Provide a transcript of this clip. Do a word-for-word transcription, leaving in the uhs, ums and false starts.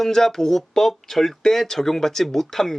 보호법 절대 적용받지 못합니다.